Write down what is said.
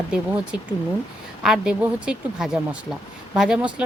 দেবো হচ্ছে একটু নুন, আর দেবো হচ্ছে একটু ভাজা মশলা। ভাজা মশলা।